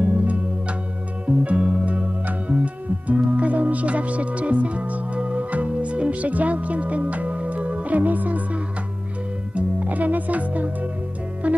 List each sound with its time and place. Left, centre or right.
0.0 s music: right
9.6 s speech: right
11.4 s music: right